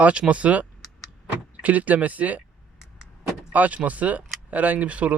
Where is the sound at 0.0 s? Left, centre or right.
Right.